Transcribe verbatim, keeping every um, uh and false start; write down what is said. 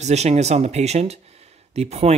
Positioning this on the patient, the point.